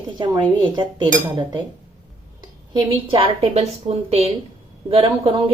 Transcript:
त्याच्यामुळे मी याच्यात तेल घालत आहे. हे मी 4 टेबलस्पून तेल गरम करून.